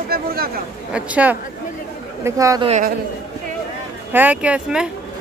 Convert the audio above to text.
अच्छा दिखा दो यार, है क्या इसमें?